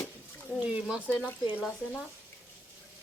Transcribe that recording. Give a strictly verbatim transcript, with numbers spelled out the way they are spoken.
ডিম আছে না, তেল আছে না।